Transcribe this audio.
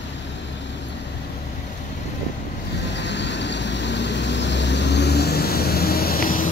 (no speech)